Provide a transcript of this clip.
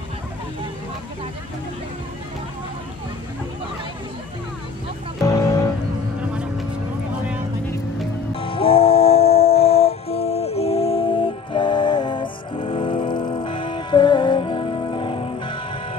Hati ikhlasku penuh.